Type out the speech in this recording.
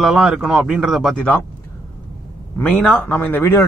இருக்கணும் அப்படின்றத பற்றி தான் மெயினாக நம்ம இந்த வீடியோ.